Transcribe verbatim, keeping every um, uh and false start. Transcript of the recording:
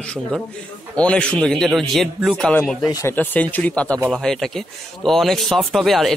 সুন্দর, অনেক সুন্দর কিন্তু। এটা jet blue colour মধ্যে এই শাড়িটা, সেঞ্চুরি পাতা বলা হয় এটাকে। তো অনেক সফট হবে আর।